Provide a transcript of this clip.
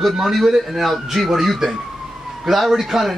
Good money with it, and then I'll, gee, what do you think? Because I already kind of